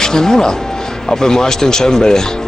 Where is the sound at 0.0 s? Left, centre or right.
Left.